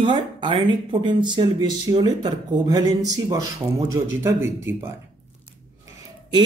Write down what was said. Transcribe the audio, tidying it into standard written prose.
হয়? Ionic potential বেশি হলে তার কোভ্যালেন্সি বা সমযোজিতা বৃদ্ধি পায়।